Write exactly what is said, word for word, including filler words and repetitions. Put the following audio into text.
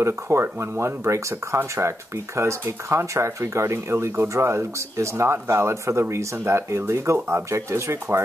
To court when one breaks a contract, because a contract regarding illegal drugs is not valid for the reason that a legal object is required.